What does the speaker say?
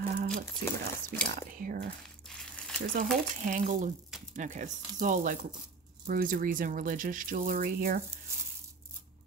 Let's see what else we got here. There's a whole tangle of, okay, this is all like rosaries and religious jewelry here.